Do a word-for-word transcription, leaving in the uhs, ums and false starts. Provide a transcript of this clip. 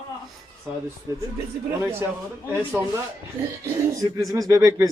Sade süt dedi. Ona hiç şey yapamadım. En sonunda sürprizimiz bebek bezi.